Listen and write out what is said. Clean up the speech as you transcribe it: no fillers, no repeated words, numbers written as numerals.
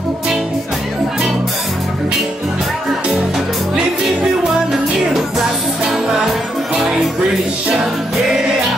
Live if you wanna live, Rastaman vibration, yeah.